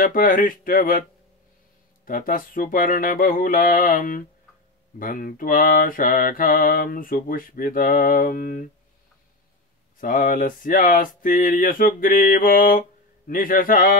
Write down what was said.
प्रहृष्टवत्। ततः सुपर्णबहुलां भङ्क्त्वा शाखां सुपुष्पिताम्। सालस्यास्तीर्य सुग्रीवो निशसा।